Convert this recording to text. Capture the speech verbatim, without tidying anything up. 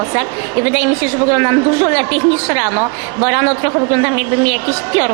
Włosach i wydaje mi się, że wyglądam dużo lepiej niż rano, bo rano trochę wyglądam, jakby mi jakiś piorun.